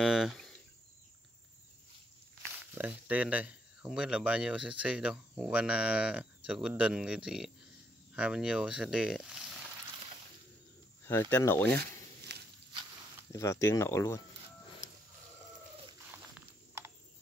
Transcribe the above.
Đây, tên đây, không biết là bao nhiêu cc đâu. Husqvarna Golden cái gì hai bao nhiêu cc. Hơi test nổ nhé. Đi vào tiếng nổ luôn.